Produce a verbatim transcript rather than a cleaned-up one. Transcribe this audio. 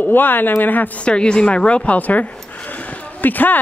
One, I'm gonna have to start using my rope halter because